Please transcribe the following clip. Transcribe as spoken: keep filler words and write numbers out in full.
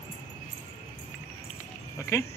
Okay.